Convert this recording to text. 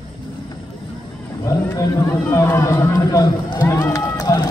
Welcome to the start of the 100 meter women.